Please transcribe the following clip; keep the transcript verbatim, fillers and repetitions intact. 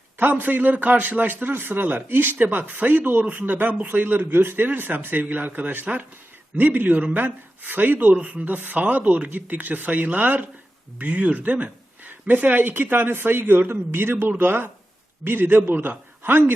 Tam sayıları karşılaştırır, sıralar. İşte bak, sayı doğrusunda ben bu sayıları gösterirsem sevgili arkadaşlar, ne biliyorum ben? Sayı doğrusunda sağa doğru gittikçe sayılar büyür, değil mi? Mesela iki tane sayı gördüm. Biri burada, biri de burada. Hangi